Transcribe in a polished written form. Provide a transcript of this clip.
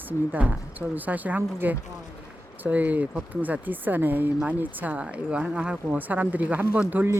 습니다. 저도 사실 한국에 저희 법등사 뒷산에 이 마니차 이거 하나 하고 사람들이 이거 한번 돌리.